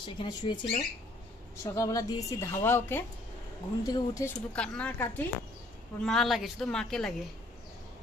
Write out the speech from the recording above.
সেখানে শুয়েছিল। সকালবেলা দিয়েছি ধাওয়া ওকে, ঘুম থেকে উঠে শুধু কান্না কাটি, ওর মা লাগে, শুধু মাকে লাগে।